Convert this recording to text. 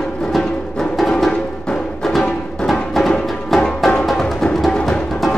(no speech)